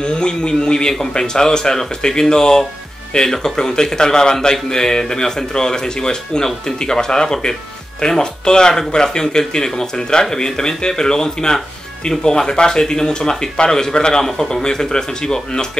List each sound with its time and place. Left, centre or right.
0.0 s a man's voice: left